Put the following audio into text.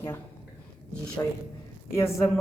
Dzisiaj jest ze mną.